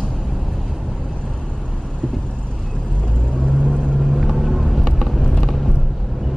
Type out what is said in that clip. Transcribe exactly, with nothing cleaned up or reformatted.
(no speech)